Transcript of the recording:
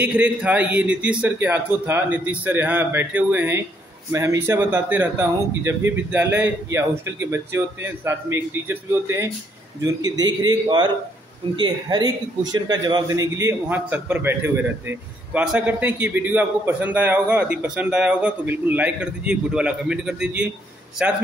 देख रेख था ये नीतीश सर के हाथों था। नीतीश सर यहाँ बैठे हुए हैं। मैं हमेशा बताते रहता हूँ कि जब भी विद्यालय या हॉस्टल के बच्चे होते हैं, साथ में एक टीचर्स भी होते हैं जो उनकी देख रेख और उनके हर एक क्वेश्चन का जवाब देने के लिए वहाँ तत्पर बैठे हुए रहते हैं। तो आशा करते हैं कि ये वीडियो आपको पसंद आया होगा। यदि पसंद आया होगा तो बिल्कुल लाइक कर दीजिए, गुड वाला कमेंट कर दीजिए। साथ।